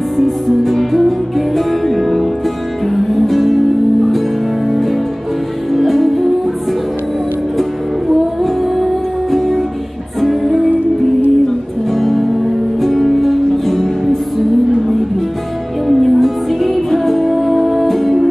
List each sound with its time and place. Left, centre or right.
0.2 s music: centre
5.7 s music: centre
8.4 s music: centre
11.9 s music: centre
15.9 s music: centre